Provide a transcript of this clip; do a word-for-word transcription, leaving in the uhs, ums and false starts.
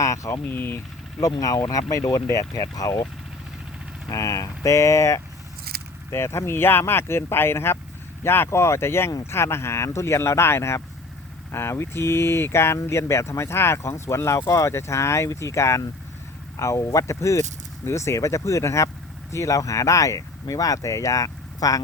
เขามีร่มเงานะครับ ไม่โดนแดดแผดเผา อ่าแต่ แต่ถ้ามีหญ้ามากเกินไปนะครับหญ้าก็จะแย่งธาตุอาหารทุเรียนเราได้นะครับ อ่าวิธีการเรียนแบบธรรมชาติของสวนเราก็จะใช้วิธีการ เอาวัชพืชหรือเศษวัชพืชนะครับ ที่เราหาได้ไม่ว่าแต่ยาฟาง